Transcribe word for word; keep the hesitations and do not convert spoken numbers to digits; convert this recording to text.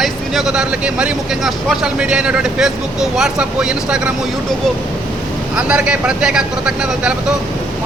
Rice వినియోగదారులకి, మరీ ముఖ్యంగా social media అయినటువంటి ఫేస్బుక్, వాట్సాప్, ఇన్స్టాగ్రామ్, యూట్యూబ్ అందరికీ ప్రత్యేక కృతజ్ఞతలు తెలుపుతూ.